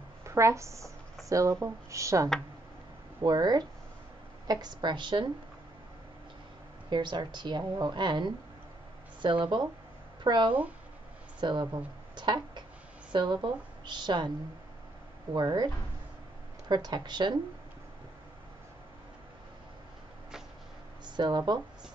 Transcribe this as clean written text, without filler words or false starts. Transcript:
Press, syllable, shun. Word, expression. Here's our T-I-O-N. Syllable, pro, syllable, tech, syllable, shun. Word, protection, syllable.